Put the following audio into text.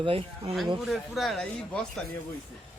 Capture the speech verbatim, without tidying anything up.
যাই। আঙ্গুরের পুরা এই বস্তা নিয়ে বইছে।